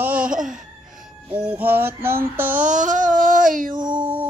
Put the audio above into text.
Buhat ng tayo.